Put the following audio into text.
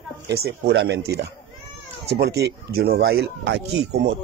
Esa es pura mentira. Sí, porque yo no voy a ir aquí como.